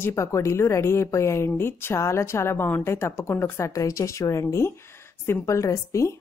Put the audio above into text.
పకోడీలు రెడీ అయిపోయాయండి. చాలా చాలా బాగుంటాయి. తప్పకుండా ఒకసారి ట్రై చేసి చూడండి. Simple recipe.